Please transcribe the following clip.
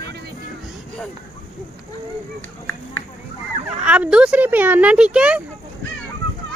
अब दूसरे पे आना, ठीक है?